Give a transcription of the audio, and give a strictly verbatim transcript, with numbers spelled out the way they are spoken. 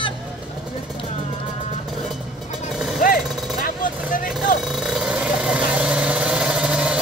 Hei, rambut benerin tuh.